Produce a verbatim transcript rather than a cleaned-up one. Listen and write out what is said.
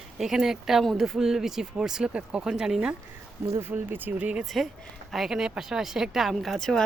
এখানে একটা মধুফুল বিচি পড়ছিল কখন জানি না, মধুফুল বিচি উড়ে গেছে। আর এখানে পাশাপাশি একটা আম গাছও।